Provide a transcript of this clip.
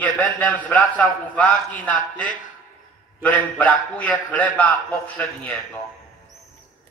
Nie będę zwracał uwagi na tych, którym brakuje chleba powszedniego.